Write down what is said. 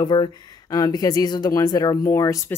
Over because these are the ones that are more specific.